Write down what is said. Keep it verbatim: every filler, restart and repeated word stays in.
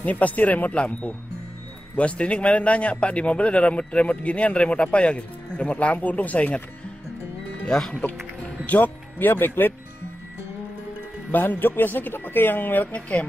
Ini pasti remote lampu. Bu Astrini kemarin nanya, Pak, di mobil ada remote, remote ginian, remote apa ya gitu. Remote lampu, untung saya ingat. Ya, untuk jok dia backlight. Bahan jok biasanya kita pakai yang mereknya Kem.